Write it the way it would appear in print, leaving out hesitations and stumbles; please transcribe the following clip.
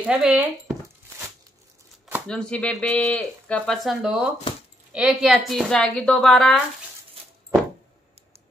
है बे, जुनसी बेबे का पसंद हो। एक या चीज आएगी दोबारा।